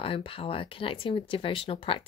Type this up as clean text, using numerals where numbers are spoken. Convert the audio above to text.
Own power, connecting with devotional practice.